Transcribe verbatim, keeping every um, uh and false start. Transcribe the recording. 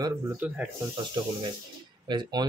Bluetooth headphone first of all guys. Guys, on.